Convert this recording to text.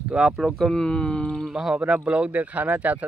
तो आप लोग को हम अपना ब्लॉग दिखाना चाहते।